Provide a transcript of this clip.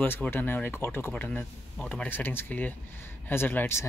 का बटन है और एक ऑटो का बटन है ऑटोमेटिक सेटिंग्स के लिए। हैज़र्ड लाइट्स हैं।